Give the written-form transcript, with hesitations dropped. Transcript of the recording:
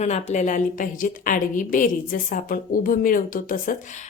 आपल्याला आली पाहिजेत आडवी बेरीज. जसं आपण उभं मिळवतो तसंच.